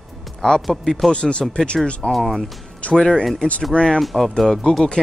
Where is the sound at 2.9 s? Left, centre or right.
Centre.